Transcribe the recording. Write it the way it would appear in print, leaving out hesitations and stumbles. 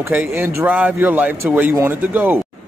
Okay, and drive your life to where you want it to go.